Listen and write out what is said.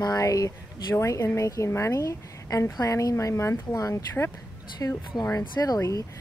My joy in making money and planning my month-long trip to Florence, Italy.